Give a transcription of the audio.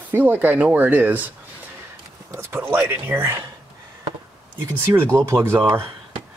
Feel like I know where it is. Let's put a light in here. You can see where the glow plugs are.